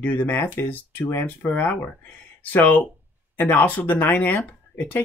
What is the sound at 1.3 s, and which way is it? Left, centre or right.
Speech, left.